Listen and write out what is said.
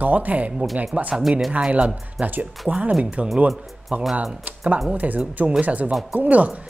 Có thể một ngày các bạn sạc pin đến 2 lần là chuyện quá là bình thường luôn. Hoặc là các bạn cũng có thể sử dụng chung với sạc dự phòng cũng được.